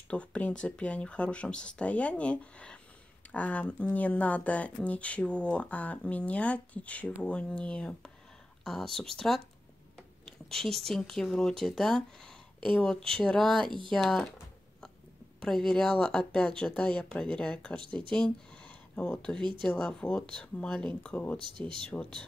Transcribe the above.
Что, в принципе, они в хорошем состоянии. Не надо ничего менять, ничего не... Субстрат чистенький вроде, да. И вот вчера я проверяла, опять же, да, я проверяю каждый день. Вот увидела вот маленькую вот здесь вот.